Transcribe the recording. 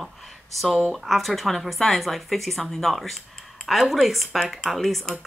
So after 20%, it's like 50 something dollars. I would expect at least a